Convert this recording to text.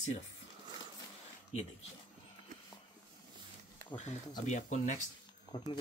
सिर्फ। ये देखिए, अभी आपको नेक्स्ट।